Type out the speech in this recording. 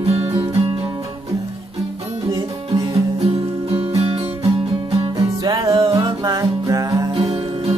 With you, I swallow my pride.